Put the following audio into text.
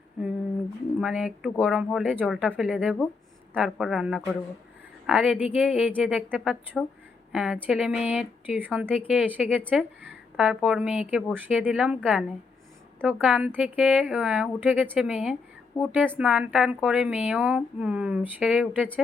মানে একটু গরম হলে জলটা ফেলে দেব, তারপর রান্না করব। আর এদিকে এই যে দেখতে পাচ্ছ, ছেলে মেয়ে টিউশন থেকে এসে গেছে, তারপর মেয়েকে বসিয়ে দিলাম গানে। তো গান থেকে উঠে গেছে মেয়ে, উঠে স্নান টান করে মেয়েও সেরে উঠেছে।